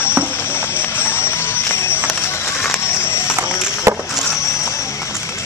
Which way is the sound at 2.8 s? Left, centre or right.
Left.